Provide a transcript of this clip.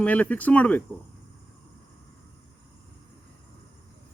ಮೇಲೆ ಫಿಕ್ಸ್ ಮಾಡಬೇಕು.